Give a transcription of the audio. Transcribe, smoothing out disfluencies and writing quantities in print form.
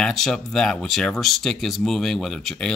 Match up that, whichever stick is moving, whether it's your A